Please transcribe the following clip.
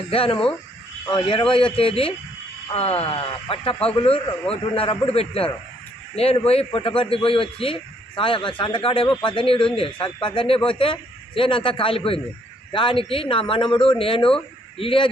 మధ్యాహ్నము 20వ తేదీ పట్ట పగులు 1:30 అప్పుడు పెట్టినారు. నేను పోయి పుట్టపర్తి పోయి వచ్చి సండకాడేమో పద్దనీడు ఉంది, పద్దన్నే పోతే చేనంతా కాలిపోయింది. దానికి నా మనముడు నేను ఈడే.